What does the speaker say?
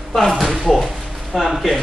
פעם אני פה, פעם כן.